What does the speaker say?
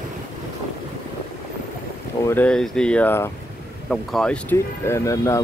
Over there is the Đồng Khởi Street, and then.